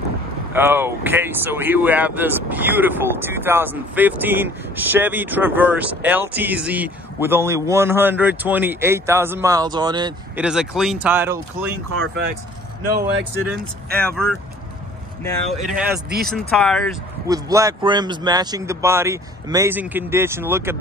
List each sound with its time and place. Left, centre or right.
0.5 s speech: centre
10.4 s speech: centre
11.9 s speech: right
14.0 s speech: centre
15.7 s speech: right
16.3 s speech: centre
17.3 s speech: centre